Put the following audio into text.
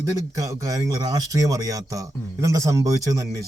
ഇതിൽ കാര്യങ്ങൾ രാഷ്ട്രീയം അറിയാത്ത, ഇതെന്താ സംഭവിച്ചതെന്ന്.